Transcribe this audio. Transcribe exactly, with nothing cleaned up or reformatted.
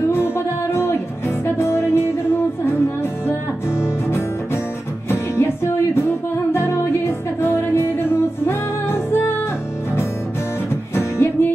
По дороге, с которой не вернуться назад. Я все иду по дороге, с которой не вернуться назад. Я к ней.